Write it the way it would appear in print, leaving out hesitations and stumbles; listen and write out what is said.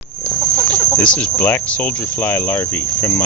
This is black soldier fly larvae from